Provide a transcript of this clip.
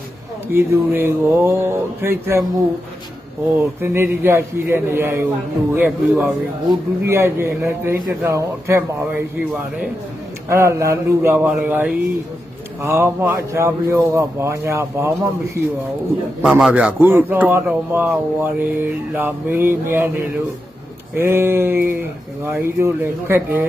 ပြည်သူတွေကို ချိတ်ဆက်မှု ဟိုစနစ်တကျရှိတဲ့နေရာကို လှူခဲ့ပြီးပါပြီ။ ခုဒုတိယကြိမ်လည်း သိန်း 1000 အထက်မှာပဲရှိပါတယ်။ အဲ့ဒါလာလှူတာပါ ဒကာကြီး။ ဘာမှအခြားပယောဂဘာညာဘာမှမရှိပါဘူး။ မှန်ပါဗျာ။ ခု တော့တော့မှဟိုဟာတွေလာမေးမြန်းနေလို့ အေးဒကာကြီးတို့လည်းခက်တယ